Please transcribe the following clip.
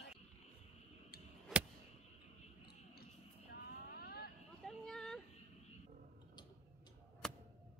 Đó.